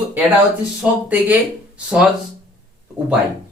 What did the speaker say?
এটা হচ্ছে সব থেকে সহজ উপায়।